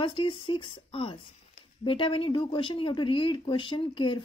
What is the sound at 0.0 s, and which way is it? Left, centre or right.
Speech, left.